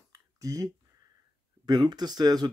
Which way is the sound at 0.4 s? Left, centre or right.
Right.